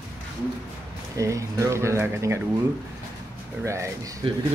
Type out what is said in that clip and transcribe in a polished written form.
Okay, ni kita dah kat tingkat 2. Alright.